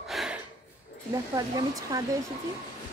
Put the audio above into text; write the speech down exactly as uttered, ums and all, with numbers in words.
দেখো আজকে আমি ছাদে এসেছি।